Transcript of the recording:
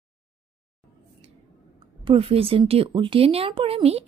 পুরো ফ্রিজিংটি উল্টিয়ে নেওয়ার পর আমি